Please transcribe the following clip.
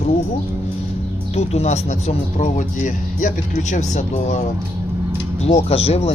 Напругу. Тут у нас на цьому проводі я підключився до блока живлення.